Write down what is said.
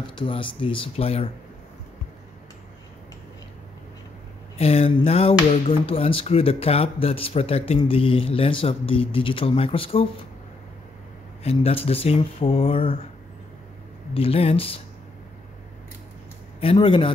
To ask the supplier. And now we're going to unscrew the cap that's protecting the lens of the digital microscope. And that's the same for the lens. And we're going to